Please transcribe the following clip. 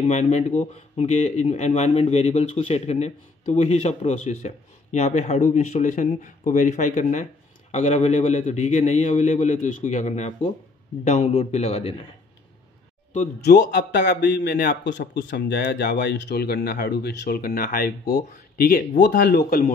Environment को, उनके environment variables को सेट करने, तो वही सब प्रोसेस है। यहाँ पे हडूप इंस्टॉलेशन को वेरीफाई करना है, अगर अवेलेबल है तो ठीक है, नहीं अवेलेबल है तो इसको क्या करना है, आपको डाउनलोड पे लगा देना है। तो जो अब तक अभी मैंने आपको सब कुछ समझाया, जावा इंस्टॉल करना, हडूप इंस्टॉल करना, हाइव को, ठीक है, वो था लोकल।